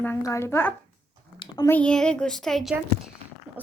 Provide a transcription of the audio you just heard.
Ben galiba. Ama yine de göstereceğim.